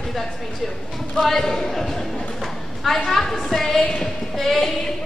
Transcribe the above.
Do that to me too. But I have to say, they